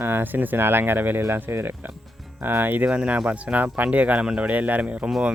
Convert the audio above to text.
சின்ன சின்ன அலங்கார வேலையெல்லாம் செய்திருக்கிறோம். இது வந்து நான் பார்த்தோன்னா பண்டிகை காலம் மண்டபடியாக எல்லாருமே ரொம்ப.